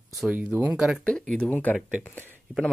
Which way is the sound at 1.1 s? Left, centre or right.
Centre.